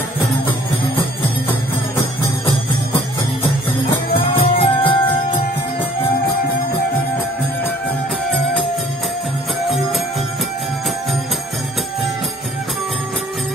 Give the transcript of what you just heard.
(no speech)